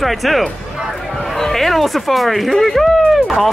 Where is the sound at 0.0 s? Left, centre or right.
Centre.